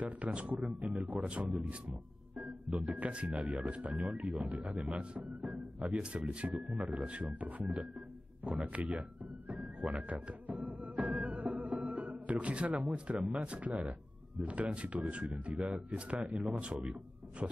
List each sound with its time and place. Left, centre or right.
0.0 s speech: right
1.0 s speech: right
3.9 s speech: centre
4.5 s speech: right
4.9 s speech: right
9.5 s music: right
12.9 s speech: right